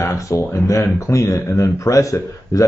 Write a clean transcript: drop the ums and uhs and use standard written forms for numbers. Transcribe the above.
Axle and then clean it and then press it.